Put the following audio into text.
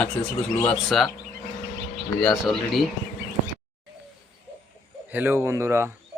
আছে ছোট ছোট বাচ্চা ওই যে আছে অলরেডি। হ্যালো বন্ধুরা।